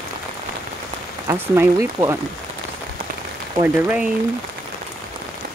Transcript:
As my weapon for the rain.